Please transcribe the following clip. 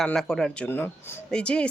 রান্না করার জন্য। এই যে।